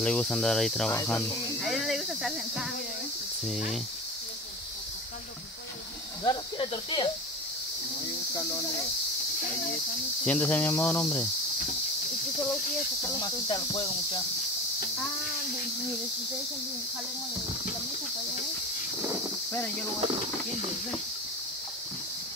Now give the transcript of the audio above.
Le gusta andar ahí trabajando. A ella no le gusta estar sentada, mire. Sí. ¿Quiere tortilla? Siéntese, mi amor, hombre. Y que solo quiere sacar las tortillas. El juego, muchacho. Ah, mire, si ustedes jalemos la mesa para allá. Espera, yo lo voy a hacer.